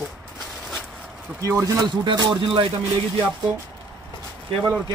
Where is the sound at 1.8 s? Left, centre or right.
Right.